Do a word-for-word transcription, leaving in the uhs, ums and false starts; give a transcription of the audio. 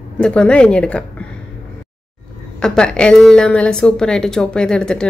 ഇതൊക്കെ ഒന്ന് അരിഞ്ഞെടുക്കാം. അപ്പം എല്ലാം നല്ല സൂപ്പറായിട്ട് ചോപ്പ് ചെയ്തെടുത്തിട്ടുണ്ട്.